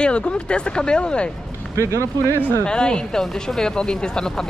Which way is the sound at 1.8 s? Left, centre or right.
Right.